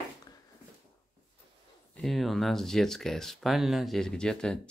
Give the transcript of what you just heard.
И у нас детская спальня. Здесь где-то